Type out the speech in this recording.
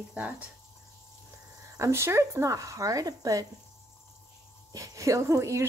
That. I'm sure it's not hard, but he'll usually.